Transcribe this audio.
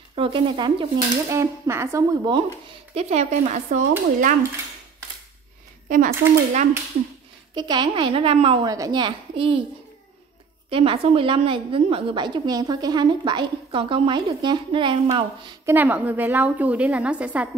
Rồi cây này 80.000 giúp em, mã số 14. Tiếp theo cây mã số 15. Cây mã số 15. Cái cán này nó ra màu này cả nhà. Cây mã số 15 này tính mọi người 70.000 thôi, cây 2m7, còn câu máy được nha, nó đang màu. Cái này mọi người về lau chùi đi là nó sẽ sạch.